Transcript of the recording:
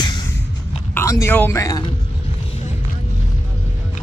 I'm the old man.